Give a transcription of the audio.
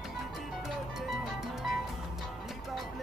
Pitit bloke nan mwen, li pa vle.